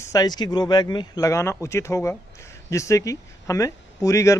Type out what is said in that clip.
Size की grow bag में लगाना उचित होगा, जिससे कि हमें पूरी गर्मी।